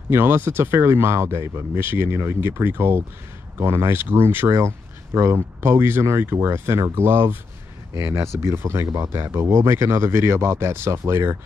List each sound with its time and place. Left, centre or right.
0.1 s speech: right